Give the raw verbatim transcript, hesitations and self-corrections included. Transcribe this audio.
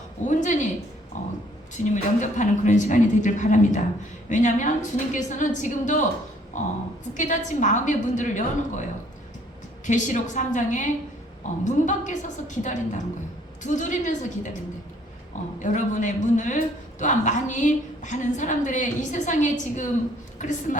온전히 어, 주님을 영접하는 그런 시간이 되길 바랍니다. 왜냐하면 주님께서는 지금도 어, 굳게 닫힌 마음의 문들을 여는 거예요. 계시록 삼 장에 어, 문 밖에 서서 기다린다는 거예요. 두드리면서 기다린대. 어, 여러분의 문을 또한 많이 많은 사람들의 이 세상에 지금 크리스마스.